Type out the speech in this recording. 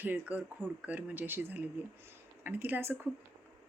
खेळकर खोडकर म्हणजे अशी झालेली आहे आणि तिला असं खूप.